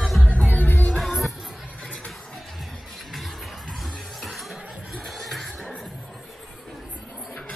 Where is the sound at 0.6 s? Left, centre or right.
Left.